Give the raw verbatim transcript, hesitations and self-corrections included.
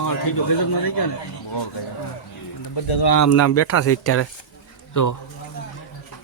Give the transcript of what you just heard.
થઈ ગયો, ગજબનો થઈ ગયો ને. અને બધા તો આમ નામ બેઠા છે અત્યારે. જો.